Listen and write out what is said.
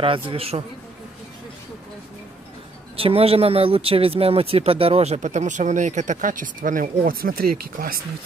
Разве що. Чи може, мама, лучше візьмемо ці подороже, потому що вони яке-то качество не. О, смотри, які класні.